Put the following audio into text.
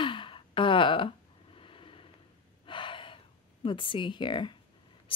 Let's see here.